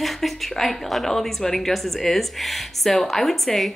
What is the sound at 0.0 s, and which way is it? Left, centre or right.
A woman's voice, centre.